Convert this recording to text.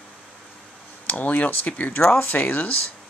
Well, you don't skip your draw phases.